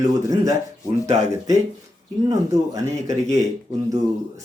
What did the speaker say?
ಬೀಳುವುದರಿಂದ ಉಂಟಾಗುತ್ತೆ. ಇನ್ನೊಂದು ಅನೇಕರಿಗೆ ಒಂದು.